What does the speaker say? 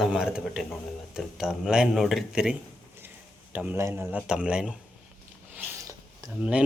ಮರೆತು ಬಿಟ್ಟೆ ನೋಡಿ. ಇವತ್ತು ತಮ್ಲೈನ್ ನೋಡಿರ್ತೀರಿ, ಟಮ್ಲೈನ್ ಅಲ್ಲ, ತಮ್ಲೈನು. ತಮ್ಲೈನ್.